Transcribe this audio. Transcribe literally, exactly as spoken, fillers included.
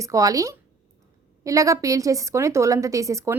తీసుకోవాలి. ఇలాగా పీల్ చేసేసుకొని తోలంతా తీసేసుకొని.